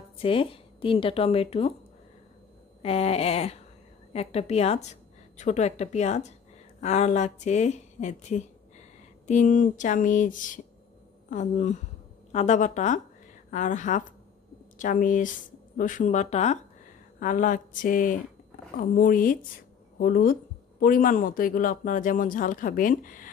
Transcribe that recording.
লাগছে 3টা টমেটো, একটা পেঁয়াজ, ছোট একটা পেঁয়াজ, আর লাগছে 3 চামচ আদা বাটা আর হাফ চামচ রসুন বাটা, আর লাগছে মরিচ, হলুদ পরিমাণ মতো। এগুলো আপনারা যেমন ঝাল খাবেন।